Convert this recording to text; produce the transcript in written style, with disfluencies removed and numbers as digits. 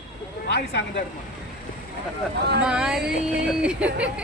மாரி சாங் தான் இருக்கும். மாரி.